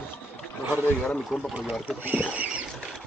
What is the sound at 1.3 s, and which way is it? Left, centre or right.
Speech, centre.